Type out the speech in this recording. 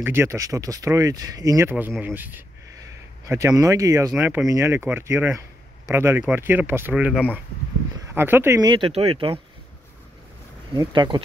Где-то что-то строить, и нет возможности. Хотя многие, я знаю, поменяли квартиры, продали квартиры, построили дома. А кто-то имеет и то, и то. Вот так вот.